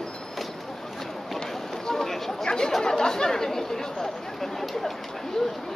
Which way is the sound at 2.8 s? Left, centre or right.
Centre.